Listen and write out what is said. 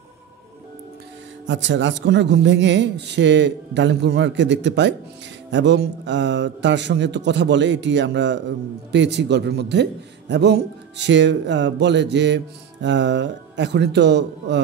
আচ্ছা, রাজকন্যার ঘুম ভেঙে সে ডালিম কুমারকে দেখতে পায় এবং তার সঙ্গে তো কথা বলে, এটি আমরা পেয়েছি গল্পের মধ্যে। এবং সে বলে যে এখনই তো।